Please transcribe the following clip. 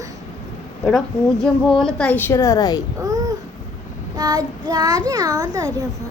എടാ, പൂജ്യം പോലത്തെ ഐശ്വര്യ റായ്. ഓ, റാണി ആവാൻ തരുമ.